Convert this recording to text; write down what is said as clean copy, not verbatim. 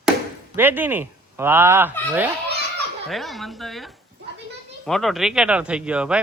2 દીની. વાહ, જોયા જોયા મંતવ્ય મોટો ક્રિકેટર થઈ ગયો ભાઈ.